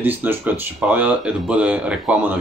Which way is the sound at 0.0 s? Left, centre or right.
Centre.